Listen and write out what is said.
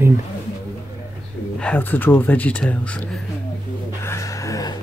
How to draw VeggieTales.